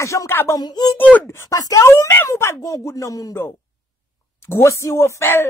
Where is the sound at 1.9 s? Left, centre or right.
Left.